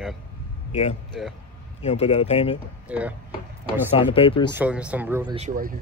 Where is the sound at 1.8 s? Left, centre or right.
Left.